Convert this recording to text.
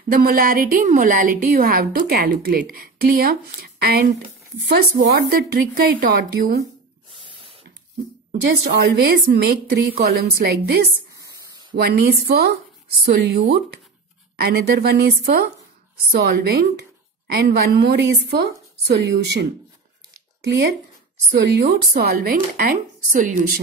The molarity and molality you have to calculate. Clear? And first, what the trick I taught you, just always make three columns like this. One is for solute, another one is for solvent, and one more is for solution. Clear? Solute, solvent and solution.